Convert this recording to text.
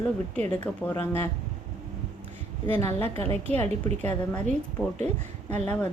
விட்டு எடுக்க போகிறோங்க. இதை நல்லா கலக்கி அடி பிடிக்காத மாதிரி போட்டு நல்லா.